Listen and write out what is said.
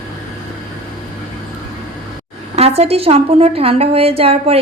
আচারটি সম্পূর্ণ ঠান্ডা হয়ে যাওয়ার পর।